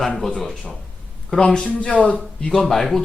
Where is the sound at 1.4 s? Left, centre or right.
Left.